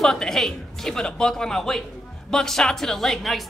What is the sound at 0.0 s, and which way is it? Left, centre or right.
A woman's voice, centre.